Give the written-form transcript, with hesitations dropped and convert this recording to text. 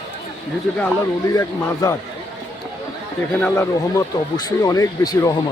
যেহেতু এটা আল্লাহর অলির এক মাজার, এখানে আল্লাহর রহমত অবশ্যই অনেক বেশি রহমত।